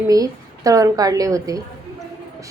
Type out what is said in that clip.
मी तळून काढले होते.